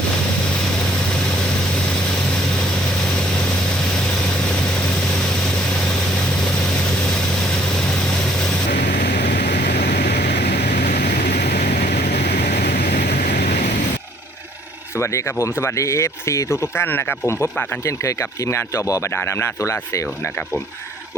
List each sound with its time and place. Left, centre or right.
14.9 s speech: left